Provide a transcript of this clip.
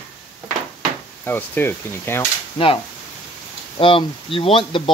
That was two. Can you count? No. You want the